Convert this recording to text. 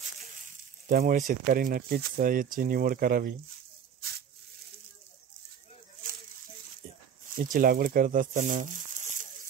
त्यामुळे शेतकरी नक्कीच याची निवड करावी. याची लागवड करत असताना.